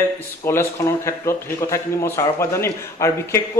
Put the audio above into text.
কলেজখনৰ ক্ষেত্ৰত, সেই কথাখিনি মই ছাৰৰ পৰা জানিম। আৰু বিশেষকৈ।